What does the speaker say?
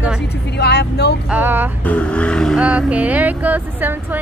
YouTube video. I have no clue. Okay, there it goes, the 720.